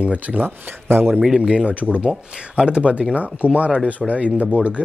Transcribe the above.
நீங்கள் வச்சுக்கலாம். நாங்கள் ஒரு மீடியம் கெயினில் வச்சு கொடுப்போம். அடுத்து பார்த்தீங்கன்னா குமார் ஆடியோஸோட இந்த போர்டுக்கு.